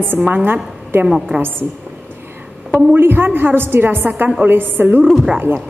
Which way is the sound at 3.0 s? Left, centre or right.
Right.